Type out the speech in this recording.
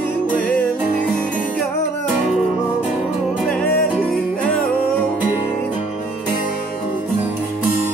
When we gonna.